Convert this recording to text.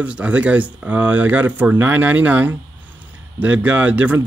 I think I got it for $9.99. They've got different